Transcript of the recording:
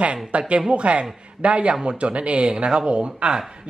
ข่งตัดเกมคู่แข่งได้อย่างหมดจดนั่นเองนะครับผมอ่ะ